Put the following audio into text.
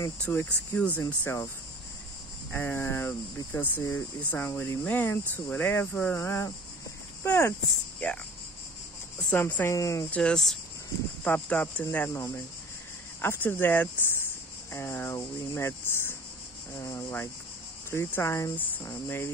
To excuse himself because it's not what he meant, whatever. But yeah, something just popped up in that moment. After that, we met like 3 times, maybe.